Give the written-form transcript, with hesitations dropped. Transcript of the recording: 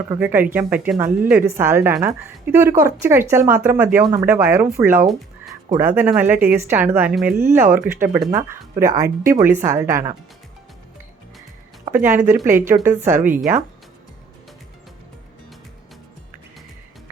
ഒക്കെ കഴിക്കാൻ പറ്റിയ നല്ലൊരു സാലഡാണ്. ഇതൊരു കുറച്ച് കഴിച്ചാൽ മാത്രം മതിയാവും, നമ്മുടെ വയറും ഫുള്ളാവും. കൂടാതെ തന്നെ നല്ല ടേസ്റ്റാണ് താനും. എല്ലാവർക്കും ഇഷ്ടപ്പെടുന്ന ഒരു അടിപൊളി സാലഡാണ്. അപ്പോൾ ഞാനിതൊരു പ്ലേറ്റിലോട്ട് സെർവ് ചെയ്യാം.